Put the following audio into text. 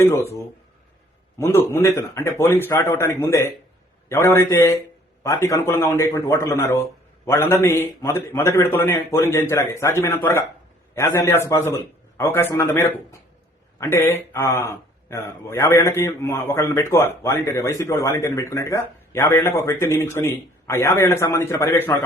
రోజు ముందెత్తున అంటే polling start అవడానికి ముందే ఎవరెవరైతే పార్టీకి అనుకూలంగా ఉండేటువంటి ఓటర్లు ఉన్నారో వాళ్ళందరినీ మొదటి విడతలోనే పోలింగ్ చేయించేలాగే సాధ్యమైనంత త్వరగా, as early as possible, అవకాశం ఉన్నంత మేరకు, అంటే 50 ఏళ్లకి ఒకళ్ళని పెట్టుకోవాలి వాలంటీర్, వైసీపీ వాళ్ళు వాలంటీర్ని పెట్టుకున్నట్టుగా 50 ఏళ్లకు ఒక వ్యక్తిని నియమించుకుని ఆ 50 ఏళ్లకు సంబంధించిన పర్యవేక్షణ వాళ్ళకి.